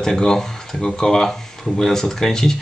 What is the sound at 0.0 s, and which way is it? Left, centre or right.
Speech, centre.